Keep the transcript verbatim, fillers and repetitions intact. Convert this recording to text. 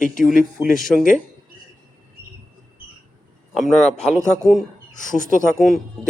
এই টিউলিপ ফুলের সঙ্গে। আপনারা ভালো থাকুন, সুস্থ থাকুন।